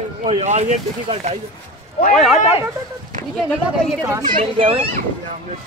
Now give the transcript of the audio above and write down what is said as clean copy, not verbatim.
ओ यार ये किसी का ढाई। ओए हट हट हट। नीचे नीचे ये कहां से मिल गया? ओए।